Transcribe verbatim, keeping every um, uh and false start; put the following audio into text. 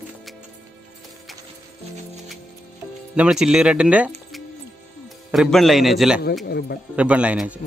നമ്മൾ chilli റെഡിന്റെ ribbon lineage അല്ലേ? Ribbon. Ribbon lineage.